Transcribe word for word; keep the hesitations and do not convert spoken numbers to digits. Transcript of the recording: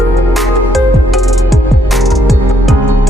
(no speech)